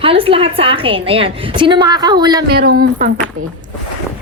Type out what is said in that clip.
Halos lahat sa akin. Ayan. Sino makakahula merong pangkape?